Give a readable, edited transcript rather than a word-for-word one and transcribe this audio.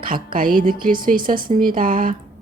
가까이 느낄 수 있었습니다.